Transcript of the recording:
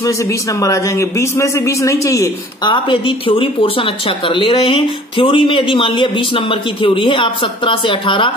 में से 20 नंबर आ जाएंगे। 20 में से 20 नहीं चाहिए। आप यदि थ्योरी पोर्शन अच्छा कर ले रहे हैं, थ्योरी में यदि मान लिया 20 नंबर की थ्योरी है, आप 17 से 18।